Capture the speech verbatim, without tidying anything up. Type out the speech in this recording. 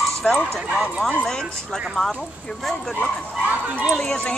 Svelte and long, long legs, like a model. You're very good looking. He really is a